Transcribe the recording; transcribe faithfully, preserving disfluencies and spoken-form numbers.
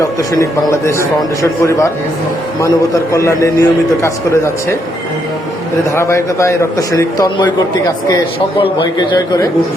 রক্ত সৈনিক বাংলাদেশ ফাউন্ডেশন পরিবার মানবতার কল্যাণে নিয়মিত কাজ করে যাচ্ছে। এর ধারাবাহিকতায় রক্ত সৈনিক তন্ময় কর্তৃক আজকে সকল ভয়কে জয় করে।